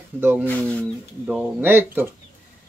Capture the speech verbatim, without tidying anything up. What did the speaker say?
Don, don Héctor.